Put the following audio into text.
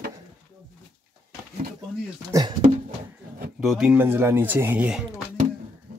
2-3 मंजिला नीचे है ये।